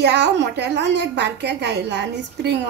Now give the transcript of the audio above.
हांव मोटेलान एक बारके घायला आनी स्प्रींग.